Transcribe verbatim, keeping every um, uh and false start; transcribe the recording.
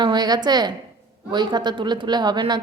হয়ে গেছে? বই খাতা তুলে তুলে হবে না।